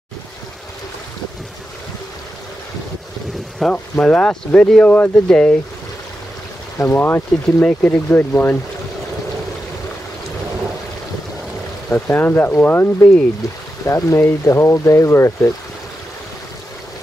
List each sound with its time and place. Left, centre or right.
3.5 s speech: centre
6.8 s speech: left
7.6 s speech: left
11.9 s speech: left
13.8 s speech: left